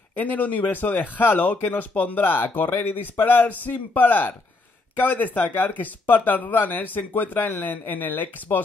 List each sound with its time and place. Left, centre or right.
0.2 s a man's voice: left